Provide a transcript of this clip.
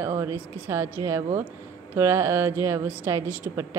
और इसके साथ जो है वो थोड़ा जो है वो स्टाइलिश दुपट्टा।